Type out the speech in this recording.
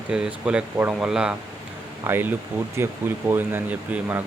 చేసుకోలేకపోవడం వల్ల ఆ ఇల్లు పూర్తిగా కూలిపోయిందని చెప్పి మనకు.